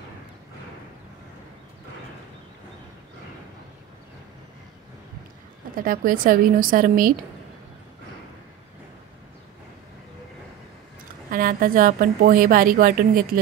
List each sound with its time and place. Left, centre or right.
5.8 s a woman's voice: right
11.2 s a woman's voice: right